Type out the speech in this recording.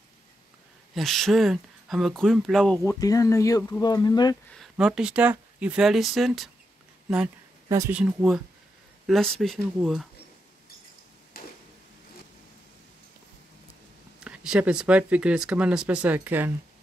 Ja, schön. Haben wir grün, blaue, rot, lila hier drüber am Himmel? Nordlichter, die gefährlich sind? Nein, lass mich in Ruhe. Lass mich in Ruhe. Ich habe jetzt Weitwinkel, jetzt kann man das besser erkennen.